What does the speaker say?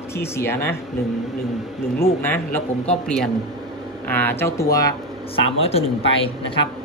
ที่เสียนะหนึ่งลูกนะ แล้วผมก็เปลี่ยน เจ้าตัว 300 ต่อ 1ไปนะครับ